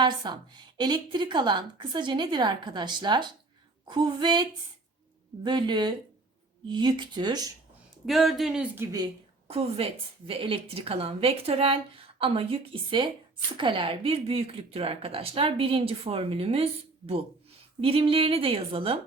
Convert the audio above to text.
Yazarsam elektrik alan kısaca nedir arkadaşlar? Kuvvet bölü yüktür. Gördüğünüz gibi kuvvet ve elektrik alan vektörel ama yük ise skaler bir büyüklüktür arkadaşlar. Birinci formülümüz bu. Birimlerini de yazalım.